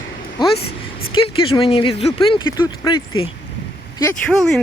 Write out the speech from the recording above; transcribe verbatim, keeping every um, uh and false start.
Ось скільки ж мені від зупинки тут пройти? П'ять хвилин.